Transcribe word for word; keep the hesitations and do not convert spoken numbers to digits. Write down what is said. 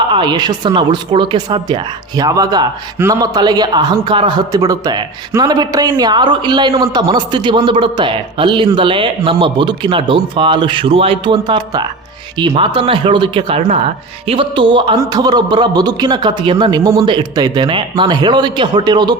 ಆ ಯಶಸ್ಸನ್ನ ಉಳಿಸ್ಕೊಳ್ಳೋಕೆ ಸಾಧ್ಯ. ಯಾವಾಗ ನಮ್ಮ ತಲೆಗೆ ಅಹಂಕಾರ ಹತ್ತಿ ಬಿಡುತ್ತೆ, ನನ್ನ ಬಿಟ್ಟರೆ ಇನ್ಯಾರೂ ಇಲ್ಲ ಎನ್ನುವಂಥ ಮನಸ್ಥಿತಿ ಬಂದು ಬಿಡುತ್ತೆ, ಅಲ್ಲಿಂದಲೇ ನಮ್ಮ ಬದುಕಿನ ಡೌನ್ಫಾಲ್ ಶುರುವಾಯಿತು ಅಂತ ಅರ್ಥ. ಈ ಮಾತನ್ನ ಹೇಳೋದಕ್ಕೆ ಕಾರಣ, ಇವತ್ತು ಅಂಥವರೊಬ್ಬರ ಬದುಕಿನ ಕಥೆಯನ್ನ ನಿಮ್ಮ ಮುಂದೆ ಇಡ್ತಾ ಇದ್ದೇನೆ. ನಾನು ಹೇಳೋದಕ್ಕೆ ಹೊರಟಿರೋದು.